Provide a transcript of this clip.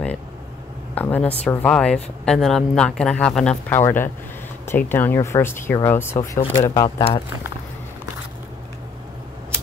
It. I'm gonna survive, and then I'm not gonna have enough power to take down your first hero, so feel good about that.